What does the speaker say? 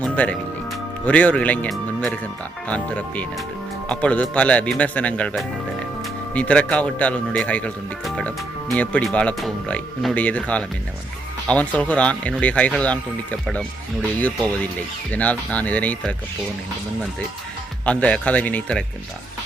முன்வரவில்லை. ஒரே ஒரு இளைஞன் முன்வருகின்றான், தான் திறப்பேன் என்று. அப்பொழுது பல விமர்சனங்கள் வருகின்றன. நீ திறக்காவிட்டால் உன்னுடைய கைகள் துண்டிக்கப்படும், நீ எப்படி வாழப்போகின்றாய், உன்னுடைய எதிர்காலம் என்னவென்று. அவன் சொல்கிறான், என்னுடைய கைகள் தான் துண்டிக்கப்படும், என்னுடைய உயிர் போவதில்லை, இதனால் நான் இதனை திறக்கப் போவேன் என்று முன்வந்து அந்த கதவினை திறக்கின்றான்.